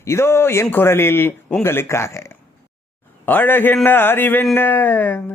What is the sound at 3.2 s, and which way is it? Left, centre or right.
Speech, left.